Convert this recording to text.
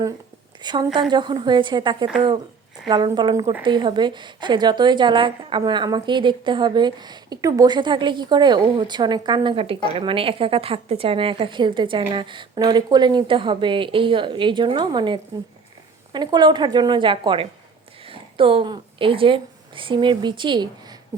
সন্তান যখন হয়েছে তাকে তো লালন পালন করতেই হবে, সে যতই জ্বালাক আমাকেই দেখতে হবে। একটু বসে থাকলে কি করে, ও হচ্ছে অনেক কান্নাকাটি করে, মানে একা একা থাকতে চায় না, একা খেলতে চায় না, মানে ওরে কোলে নিতে হবে, এই জন্য মানে মানে কোলে ওঠার জন্য যা করে। তো এই যে সিমের বিচি।